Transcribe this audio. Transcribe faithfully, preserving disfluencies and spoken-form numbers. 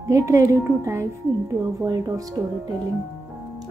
Get ready to dive into a world of storytelling.